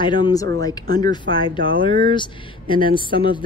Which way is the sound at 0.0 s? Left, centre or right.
Centre.